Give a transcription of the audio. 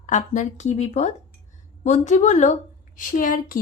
আপনার কি বিপদ? মন্ত্রী বলল, সে আর কি।